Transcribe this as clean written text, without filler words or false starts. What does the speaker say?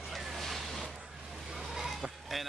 And